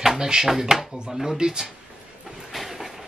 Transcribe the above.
Make sure you don't overload it.